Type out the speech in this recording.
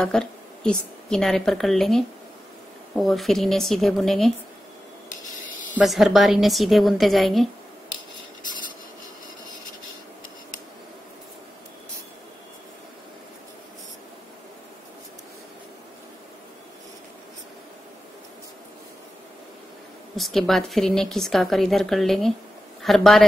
कर इस किनारे पर कर लेंगे और फिर इन्हें सीधे बुनेंगे। बस हर बार इन्हें सीधे बुनते जाएंगे। उसके बाद फिर इन्हें खिसका कर इधर कर लेंगे। हर बार।